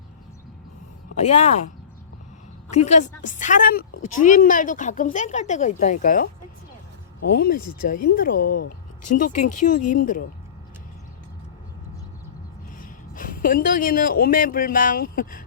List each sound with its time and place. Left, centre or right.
1.1 s speech: left
2.6 s a woman's voice: left
7.3 s speech: left
8.4 s speech: left
9.1 s speech: left
12.8 s speech: left